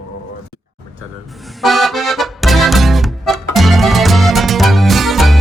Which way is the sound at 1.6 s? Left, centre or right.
Centre.